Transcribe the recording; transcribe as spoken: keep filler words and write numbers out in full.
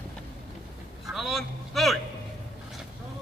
Szalon, stój!